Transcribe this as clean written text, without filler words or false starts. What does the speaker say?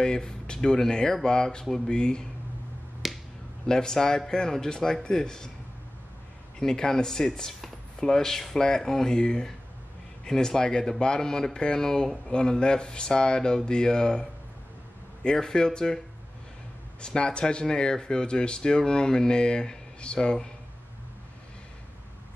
Way to do it in the airbox would be left side panel, just like this. And it kind of sits flush flat on here. And it's like at the bottom of the panel on the left side of the air filter. It's not touching the air filter. There's still room in there. So.